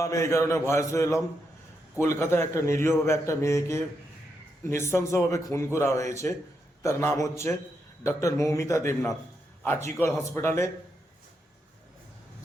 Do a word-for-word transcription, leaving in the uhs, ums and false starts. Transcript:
আমি এই কারণে ভয়েস এলাম। কলকাতায় একটা নিরীহভাবে একটা মেয়েকে নৃশংসভাবে খুন করা হয়েছে। তার নাম হচ্ছে ডক্টর মৌমিতা দেবনাথ। আরজিকর হসপিটালে।